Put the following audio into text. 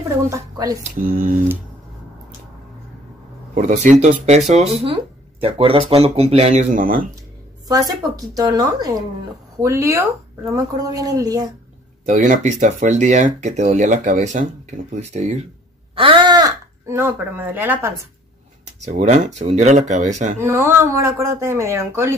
Pregunta, ¿cuál es? Por 200 pesos, ¿te acuerdas cuándo cumple años mamá? Fue hace poquito, ¿no? En julio, pero no me acuerdo bien el día. Te doy una pista, fue el día que te dolía la cabeza, que no pudiste ir. Ah, no, pero me dolía la panza. ¿Segura? Según yo era la cabeza. No, amor, acuérdate, me dieron cólicos.